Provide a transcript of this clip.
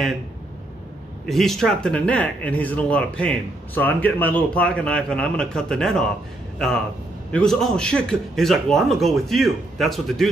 And he's trapped in a net and he's in a lot of pain. So I'm getting my little pocket knife and I'm going to cut the net off. He goes, oh shit. He's like, well, I'm going to go with you. That's what the dude